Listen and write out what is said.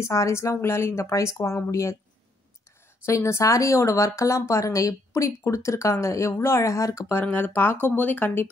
சாரீஸ்லாம் உங்களால் இந்த ப்ரைஸ்க்கு வாங்க முடியாது. ஸோ இந்த சாரியோட ஒர்க்கெல்லாம் பாருங்கள் எப்படி கொடுத்துருக்காங்க, எவ்வளோ அழகாக இருக்குது பாருங்கள். அதை பார்க்கும்போதே கண்டிப்பாக.